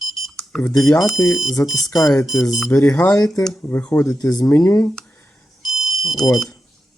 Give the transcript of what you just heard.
В дев'ятий затискаєте, зберігаєте, виходите з меню. От.